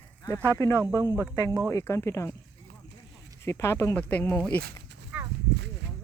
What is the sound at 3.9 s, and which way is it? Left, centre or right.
Speech, left.